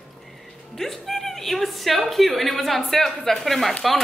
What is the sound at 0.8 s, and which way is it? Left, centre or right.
A woman's voice, centre.